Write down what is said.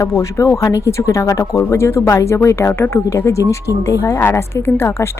বসবে, ওখানে কিছু কেনাকাটা করবো। যেহেতু বাড়ি যাবো, এটা ওটা টুকিটাকি জিনিস কিনতেই হয়। আর আজকে কিন্তু আকাশটা